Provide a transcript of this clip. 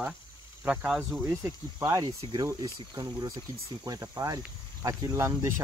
Para caso esse aqui pare, esse cano grosso aqui de 50 pare, aquele lá não deixa.